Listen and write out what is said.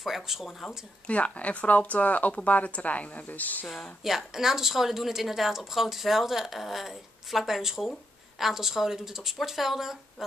Voor elke school in Houten. Ja, en vooral op de openbare terreinen. Dus. Ja, een aantal scholen doen het inderdaad op grote velden, vlakbij hun school. Een aantal scholen doet het op sportvelden.